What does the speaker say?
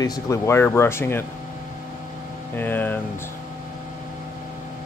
Basically wire brushing it and